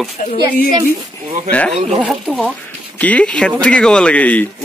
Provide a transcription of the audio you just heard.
কি খেতটো কি ক'ব লাগে ই?